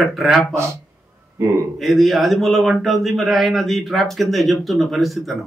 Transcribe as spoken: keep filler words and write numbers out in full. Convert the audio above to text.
ట్రాపా? ఏది ఆదిమూలం అంటుంది, మరి ఆయన అది ట్రాప్ కిందే చెప్తున్న పరిస్థితి అన్నమాట.